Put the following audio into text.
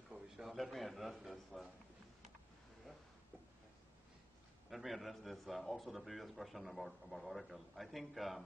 Let me address this. Let me address this. Also, the previous question about Oracle. I think.